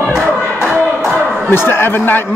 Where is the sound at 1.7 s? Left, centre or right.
Left.